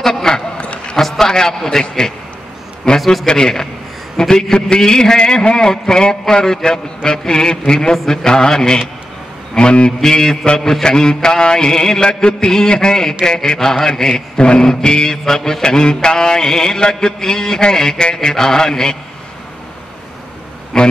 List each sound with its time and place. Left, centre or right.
0.0 s a sound: centre
0.6 s a sound: left
0.9 s a sound: centre
1.2 s mantra: centre
3.0 s a man's voice: centre
3.3 s mantra: centre
9.6 s a man's voice: left
9.9 s mantra: centre
10.9 s a man's voice: centre
11.2 s mantra: centre
12.1 s a man's voice: left
13.2 s mantra: centre
20.7 s mantra: centre